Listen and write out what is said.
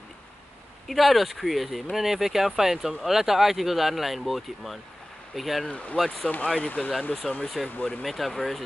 It is just crazy. I don't know if you can find a lot of articles online about it, man. You can watch some articles and do some research about the metaverse.